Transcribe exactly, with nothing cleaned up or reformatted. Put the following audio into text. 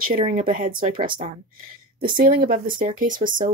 Chittering up ahead, so I pressed on. The ceiling above the staircase was so